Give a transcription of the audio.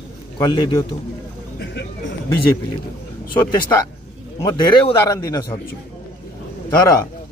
कसले दियो त? बीजेपीले दियो। सो त्यस्ता म धेरै उदाहरण दिन सक्छु, तर।